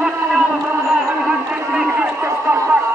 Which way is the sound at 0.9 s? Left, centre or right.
Centre.